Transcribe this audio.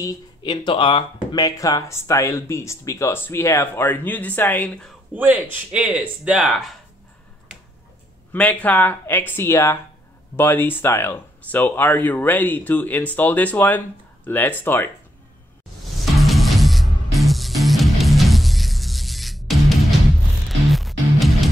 Into a mecha style beast because we have our new design, which is the Mecha Exia body style. So are you ready to install this one? Let's start.